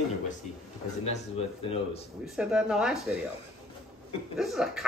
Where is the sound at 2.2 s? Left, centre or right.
Centre.